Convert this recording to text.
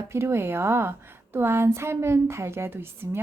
필요해요. 또한 삶은 달걀도 있으면.